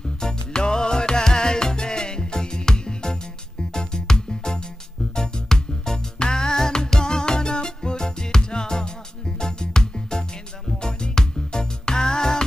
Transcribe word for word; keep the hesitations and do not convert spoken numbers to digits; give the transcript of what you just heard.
Lord, I thank thee. I'm gonna put it on in the morning. I'm